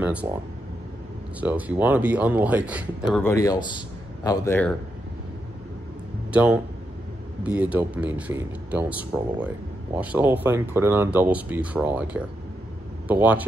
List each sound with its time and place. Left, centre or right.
0.0 s speech: centre
1.4 s speech: centre
3.2 s a man's voice: centre
6.3 s speech: centre